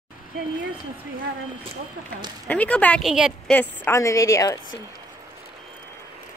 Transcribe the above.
10 years since we had our Muskoka house. Let me go back and get this on the video. Let's see.